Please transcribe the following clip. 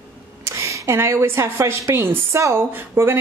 And I always have fresh beans. So we're going to